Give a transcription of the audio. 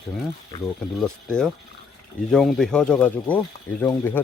이렇게 눌렀을 때요. 이 정도 휘어져 가지고 이 정도.